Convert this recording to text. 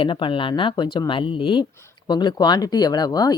என்ன பண்ணலான்னா, கொஞ்சம் மல்லி, உங்களுக்கு குவான்டிட்டி எவ்வளவோ.